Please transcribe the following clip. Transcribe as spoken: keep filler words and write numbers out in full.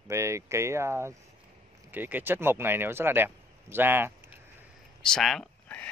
Về cái cái cái chất mộc này nó rất là đẹp, da sáng.